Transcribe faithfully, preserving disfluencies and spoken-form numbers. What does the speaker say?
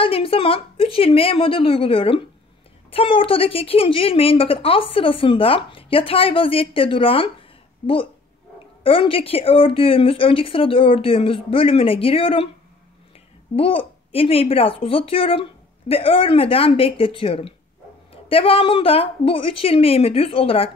Geldiğim zaman üç ilmeğe model uyguluyorum. Tam ortadaki ikinci ilmeğin bakın alt sırasında yatay vaziyette duran bu önceki ördüğümüz, önceki sırada ördüğümüz bölümüne giriyorum. Bu ilmeği biraz uzatıyorum ve örmeden bekletiyorum. Devamında bu üç ilmeğimi düz olarak